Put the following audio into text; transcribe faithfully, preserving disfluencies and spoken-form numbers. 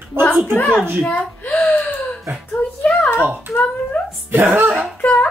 O co tu chodzi? To ja O. mam lustro.